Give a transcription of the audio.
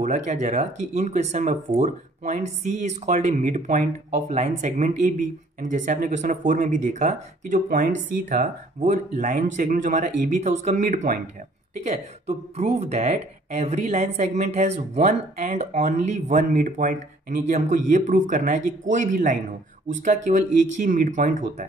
बोला क्या जरा कि in question number 4 point C is called a mid point of line segment AB। यानी जैसे आपने क्वेश्चन नंबर 4 में भी देखा कि जो पॉइंट सी था वो लाइन सेगमेंट जो हमारा AB था उसका मिड पॉइंट है, ठीक है। तो prove that every line segment has one and only one mid point, यानी कि हमको ये प्रूव करना है कि कोई भी लाइन हो उसका केवल एक ही मिड पॉइंट होता है।